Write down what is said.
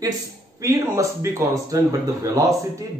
Its speed must be constant, but the velocity